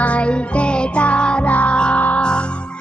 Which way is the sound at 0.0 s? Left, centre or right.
Left.